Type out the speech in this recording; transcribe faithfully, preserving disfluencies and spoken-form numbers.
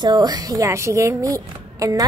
So yeah, she gave me another.